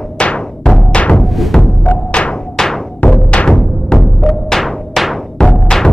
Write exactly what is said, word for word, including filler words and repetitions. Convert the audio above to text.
(no speech)